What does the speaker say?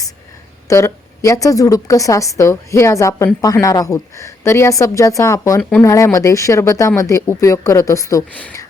तर याचं झुडूप कसं असतं हे आज आपण पाहणार आहोत. तर या सब्जाचा आपण उन्हाळ्यामध्ये सरबतामध्ये उपयोग करत असतो.